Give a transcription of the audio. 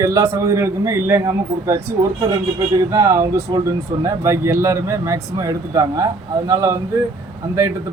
எல்லா சகோதரிகளுக்குமே இல்லைங்காம கொடுத்தாச்சு. ஒருத்தர் ரெண்டு பேர்த்துக்கு தான் வந்து சோல்டுன்னு சொன்னேன். பாக்கி எல்லாருமே மேக்ஸிமம் எடுத்துட்டாங்க. அதனால வந்து அந்த ஐட்டத்தை.